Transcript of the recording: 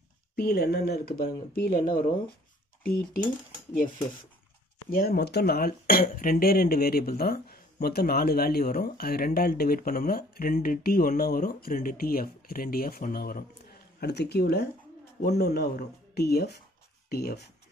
பியில் என்னென்ன இருக்குது பாருங்கள். பியில் என்ன வரும்? டிடிஎஃப்எஃப். ஏன் மொத்தம் நாலு, ரெண்டே ரெண்டு வேரியபிள் தான், மொத்தம் நாலு வேல்யூ வரும். அது ரெண்டால் டிவைட் பண்ணோம்னா ரெண்டு டி ஒன்றா வரும், ரெண்டு டிஎஃப், ரெண்டு எஃப் ஒன்றா வரும். அடுத்து கியூவில் ஒன்று ஒன்றா வரும், டிஎஃப் டிஎஃப்.